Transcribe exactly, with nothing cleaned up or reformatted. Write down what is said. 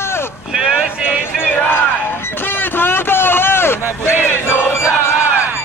学习去爱，去除障碍，去除障碍。